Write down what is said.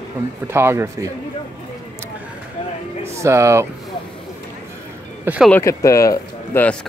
From photography. So let's go look at the